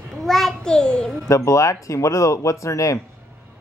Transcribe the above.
Black team. The black team. What's their name?